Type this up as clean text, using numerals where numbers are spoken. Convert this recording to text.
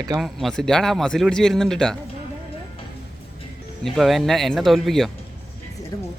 Muscle ആടാ, muscle പിടിച്ച് വരുന്നുണ്ട് കേട്ടാ. ഇനിയിപ്പോൾ അവൻ എന്നെ തോൽപ്പിക്കോ?